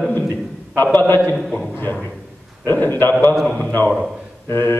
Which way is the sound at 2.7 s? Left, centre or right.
Left.